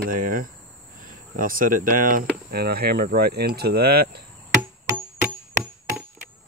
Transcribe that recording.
There. I'll set it down and I hammered right into that.